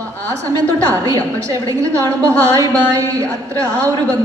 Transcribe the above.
ആ സമയം തൊട്ട് അറിയാം. പക്ഷെ എവിടെയെങ്കിലും കാണുമ്പോൾ ഹായ് ബൈ അത്ര ആ ഒരു ബന്ധം.